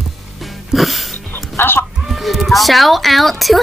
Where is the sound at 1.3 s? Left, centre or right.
Left.